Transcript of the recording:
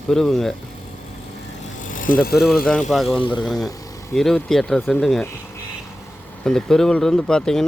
பிரிவுங்க. இந்த பிரிவில் தாங்க பார்க்க வந்திருக்குறேங்க. 28.5 சென்ட்டுங்க. இந்த பிரிவிலிருந்து பார்த்தீங்கன்னா.